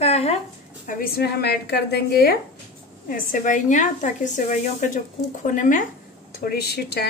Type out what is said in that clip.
है। अब इसमें हम ऐड कर देंगे ये सेवइयाँ, ताकि सेवइयों का जो कुक होने में थोड़ी सी टाइम।